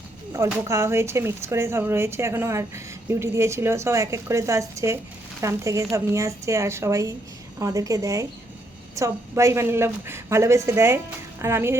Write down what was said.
অল্প খাওয়া হয়েছে, মিক্স করে সব রয়েছে এখনও। আর বিউটি দিয়েছিল, সব এক এক করে তো আসছে, গ্রাম থেকে সব নিয়ে আসছে, আর সবাই আমাদেরকে দেয়, সবাই মানে ভালোবেসে দেয়। আর আমি।